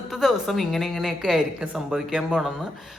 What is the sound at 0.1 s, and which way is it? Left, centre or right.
A woman's voice, centre.